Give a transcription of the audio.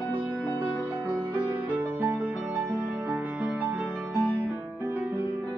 (no speech)